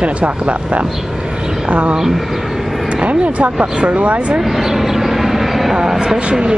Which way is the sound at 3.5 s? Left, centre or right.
Centre.